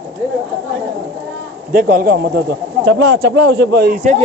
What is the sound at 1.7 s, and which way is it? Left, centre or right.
A man's voice, right.